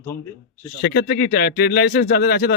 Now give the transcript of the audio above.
সেক্ষেত্রে কি trade licence যাদের আছে?